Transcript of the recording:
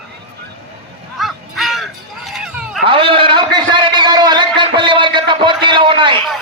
కావులూరు రామకృష్ణారెడ్డి గారు అలంకర్పల్లి వారి జత పోటీలో ఉన్నాయి.